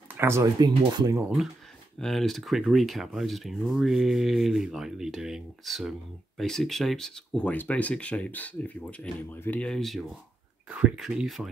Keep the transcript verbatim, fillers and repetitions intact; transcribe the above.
As I've been waffling on, uh, just a quick recap, I've just been really lightly doing some basic shapes. It's always basic shapes. If you watch any of my videos, you'll quickly find